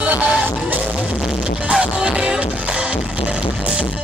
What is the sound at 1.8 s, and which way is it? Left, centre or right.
Music, right.